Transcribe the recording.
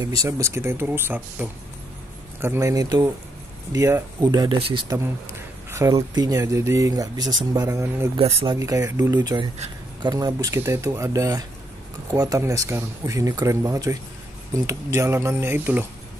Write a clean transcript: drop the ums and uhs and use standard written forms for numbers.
Bisa bus kita itu rusak tuh. Karena ini tuh dia udah ada sistem healthy-nya, jadi nggak bisa sembarangan ngegas lagi kayak dulu coy. Karena bus kita itu ada kekuatannya sekarang. Wih, ini keren banget coy. Untuk jalanannya itu loh.